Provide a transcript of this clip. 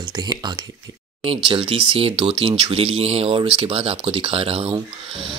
चलते हैं आगे। जल्दी से 2-3 झूले लिए हैं और उसके बाद आपको दिखा रहा हूँ।